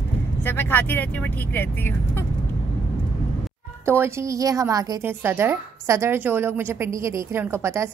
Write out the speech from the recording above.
जब मैं खाती रहती हूँ मैं ठीक रहती हूँ। तो जी ये हम आ गए थे सदर। सदर जो लोग मुझे पिंडी के देख रहे हैं उनको पता है।